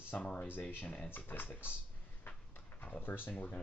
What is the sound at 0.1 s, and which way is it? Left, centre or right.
Speech, left.